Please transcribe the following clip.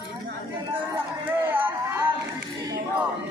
Nandito na kami at.